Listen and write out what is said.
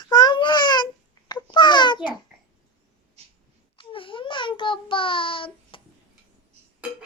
Hemen kapat. Yok yok. Hemen kapat.